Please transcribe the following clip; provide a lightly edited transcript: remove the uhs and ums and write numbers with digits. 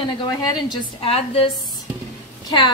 I'm gonna go ahead and just add this